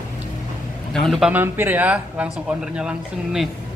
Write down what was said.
Jangan lupa mampir ya, langsung ownernya langsung nih.